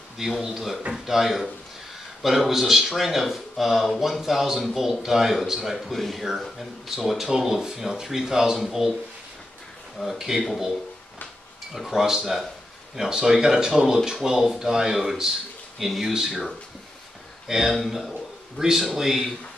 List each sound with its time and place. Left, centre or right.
0.4 s speech: centre
9.9 s speech: centre
11.7 s speech: centre
17.5 s speech: centre